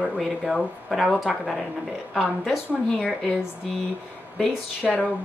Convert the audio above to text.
Way to go, but I will talk about it in a bit. This one here is the base shadow.